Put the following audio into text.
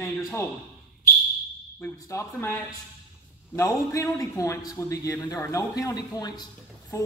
Hold. We would stop the match. No penalty points would be given. There are no penalty points for